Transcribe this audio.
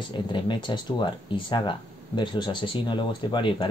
Entre Mecha Stewart y Saga versus Asesino Lobo Estepario y.